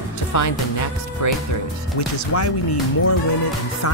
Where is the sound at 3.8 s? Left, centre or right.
Left.